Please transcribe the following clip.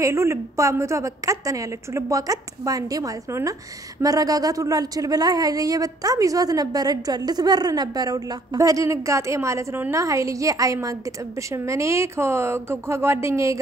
ሄሉ ልቧ ምቷ በቀጥ ነው ያለችው፣ ልቧ ቀጥ በአንዴ ማለት ነው። እና መረጋጋት ሁሉ አልችል ብላ ሀይልዬ በጣም ይዟት ነበረ፣ እጇን ልትበር ነበረ ሁላ በድንጋጤ ማለት ነው። እና ሀይልዬ አይማግጥብሽም፣ እኔ ከጓደኛዬ።